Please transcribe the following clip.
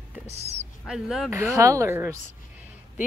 This I love those. Colors.